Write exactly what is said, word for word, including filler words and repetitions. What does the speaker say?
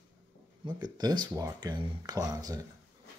Look at this walk-in closet.